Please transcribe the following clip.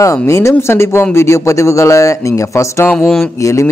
மீண்டும் சந்திப்போம். வீடியோ பதிவுகளை நீங்கள் ஃபஸ்ட்டாகவும் எளிமை.